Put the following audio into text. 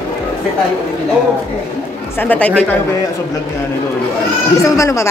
Kasi tayo ulit nila. Saan ba tayo Hi tayo kay sa vlog niya, ano, Lolo. Gusto mo ba lumabas?